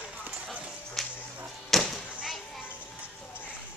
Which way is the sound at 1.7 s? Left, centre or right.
Centre.